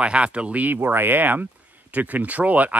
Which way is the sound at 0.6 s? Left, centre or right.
Right.